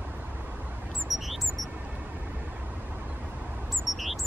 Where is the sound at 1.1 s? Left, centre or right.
Centre.